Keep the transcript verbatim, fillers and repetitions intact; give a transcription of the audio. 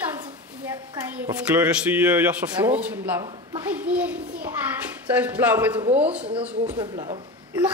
Wat voor kleur is die uh, jas van Floor? Ja, roze en blauw. Mag ik die eens een keer aan? Zij is blauw met roze en dat is roze met blauw. Mag